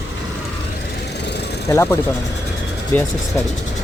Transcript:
ಎಲ್ಲ ಪಡಿತಾವ ನೋಡಿ. BS6 ಗಾಡಿ.